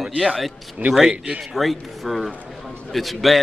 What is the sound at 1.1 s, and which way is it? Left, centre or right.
Speech, right.